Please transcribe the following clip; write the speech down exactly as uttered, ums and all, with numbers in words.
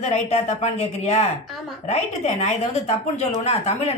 ரைட்டா தப்பான்னு கேட்குறியா? ஆமா. ரைட்டு தான். நான் இதை வந்து தப்புன்னு சொல்லுவேன்னா தமிழை.